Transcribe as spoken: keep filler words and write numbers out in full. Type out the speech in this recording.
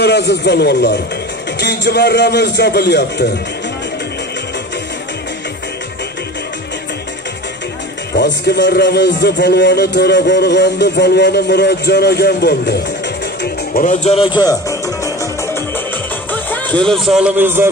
Berasiz polvonlar. Ikkinchi marramiz chopilyapti. Pastki marramizni polvoni To'raqo'rg'onni polvoni Murodjon akam bo'ldi. Murodjon aka, kelib solimingizni.